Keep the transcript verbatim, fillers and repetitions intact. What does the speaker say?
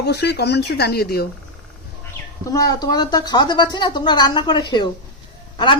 অবশ্যই কমেন্টসে জানিয়ে দিও। তোমরা তোমাদের তো খাওয়াতে পারছি না, তোমরা রান্না করে খেও। আর আমি।